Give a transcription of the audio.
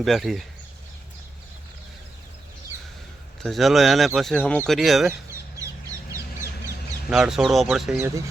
બેઠી. તો ચલો, એને પછી હમું કરીએ. હવે નાળ છોડવા પડશે અહીંયાથી.